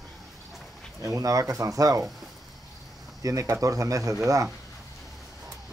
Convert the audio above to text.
En una vaca Sansao. Tiene 14 meses de edad.